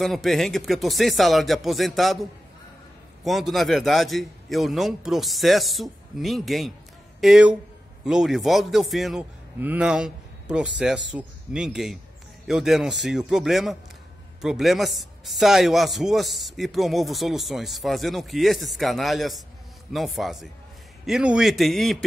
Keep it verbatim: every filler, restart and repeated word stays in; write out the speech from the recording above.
Um perrengue porque eu estou sem salário de aposentado, quando na verdade eu não processo ninguém. Eu, Lourivaldo Delfino, não processo ninguém. Eu denuncio o problema, problemas, saio às ruas e promovo soluções, fazendo o que esses canalhas não fazem. E no item